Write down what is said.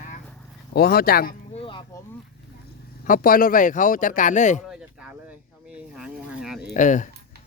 โอ้เฮาจ้าง คือว่าผม เฮาปล่อยรถไว้เขาจัดการเลย เขาเลยจัดการเลยเขามีหางานเอง เออ